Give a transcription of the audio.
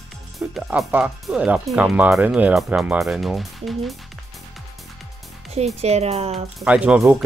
Uite, apa nu era cam mare, nu era prea mare, nu? Și ce era? Aici m-a plăcut.